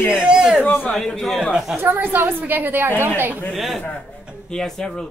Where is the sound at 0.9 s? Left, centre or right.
Centre.